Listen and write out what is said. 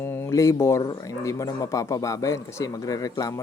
labor, hindi mo na mapapababa yan kasi magrereklamo.